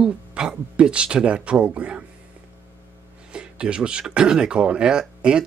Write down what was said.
Bits to that program. There's what they call an